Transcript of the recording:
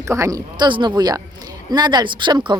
Kochani, to znowu ja. Nadal z Przemkowa.